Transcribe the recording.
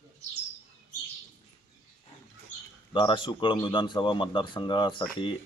Dharashiv Kalamb Vidhan Sabha मतदारसंघासाठी.